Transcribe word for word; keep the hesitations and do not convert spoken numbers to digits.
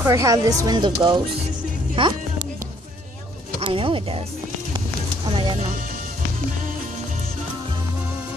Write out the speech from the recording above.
Record how this window goes. Huh? I know it does. Oh my god, no.